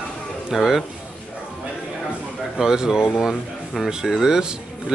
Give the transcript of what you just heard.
A ver. Oh, this is the old one. Let me see this.